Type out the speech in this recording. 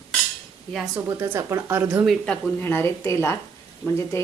यासोबतच आपण अर्ध मीठ टाकून घेणार आहे तेलात, म्हणजे ते.